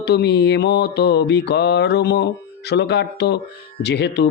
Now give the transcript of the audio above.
তুমি এমত বিকর্ম। শ্লোকার্থ, যেহেতু।